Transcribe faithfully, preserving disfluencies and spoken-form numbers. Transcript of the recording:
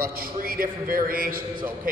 Got three different variations, okay?